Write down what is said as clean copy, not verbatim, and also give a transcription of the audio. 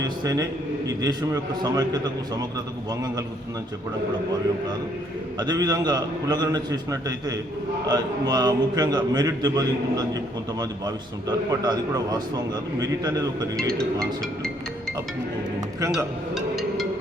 చేస్తేనే ఈ దేశం యొక్క సమైక్యతకు, సమగ్రతకు భంగం కలుగుతుందని చెప్పడం కూడా భావ్యం కాదు. అదేవిధంగా కులగణన చేసినట్టయితే ముఖ్యంగా మెరిట్ దెబ్బతింటుందని చెప్పి కొంతమంది భావిస్తుంటారు. బట్ అది కూడా వాస్తవం కాదు. మెరిట్ అనేది ఒక రిలేటివ్ కాన్సెప్ట్. ముఖ్యంగా.